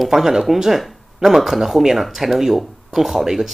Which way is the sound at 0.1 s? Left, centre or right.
Centre.